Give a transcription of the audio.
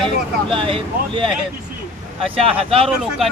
आहेत, मुलं आहेत, मुली आहेत, अशा हजारो लोकांनी.